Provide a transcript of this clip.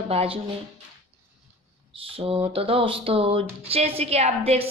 बाजू में। तो दोस्तों जैसे कि आप देख।